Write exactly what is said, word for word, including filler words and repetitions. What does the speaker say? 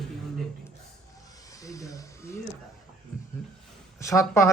সাত পাহাড়।